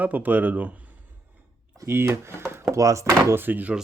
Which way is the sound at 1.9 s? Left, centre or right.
Right.